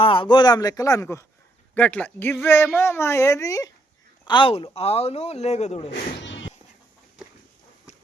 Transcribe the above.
గోదాం లెక్కలు అనుకో గట్ల. గివ్వేమో మా ఏది ఆవులు, ఆవులు లేగదూడలు.